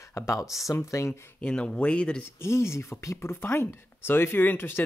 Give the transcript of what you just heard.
about something in a way that is easy for people to find. So if you're interested